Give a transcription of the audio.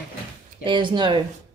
There's no.